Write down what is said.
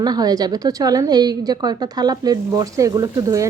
হয়ে যাবে। তো চলেন এই যে কয়েকটা থালা প্লেট বসছে এগুলো একটু ধুয়ে।